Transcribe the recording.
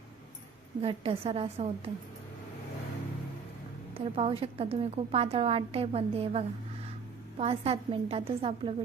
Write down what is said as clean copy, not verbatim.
घट्टसर असं होतं. तर पाहू शकता तुम्ही, खूप पातळ वाटतंय, पण ते बघा 5-7 मिनटातच आपलं पीठ.